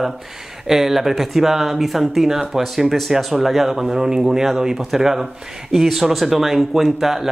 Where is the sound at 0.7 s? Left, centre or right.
Centre.